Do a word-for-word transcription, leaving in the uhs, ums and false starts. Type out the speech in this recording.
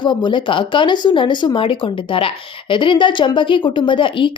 ಮೂಲಕ ಕನಸು ನನಸು ಮಾಡಿಕೊಂಡಿದ್ದಾರೆ. ಇದರಿಂದ ಜಂಬಗಿ ಕುಟುಂಬದ ಈ.